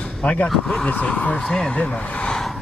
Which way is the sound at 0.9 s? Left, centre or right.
Left.